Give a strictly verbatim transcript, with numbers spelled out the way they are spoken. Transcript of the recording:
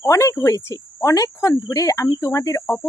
অনেক হয়েছে, অনেকক্ষণ ধরে আমি তোমাদের অপ।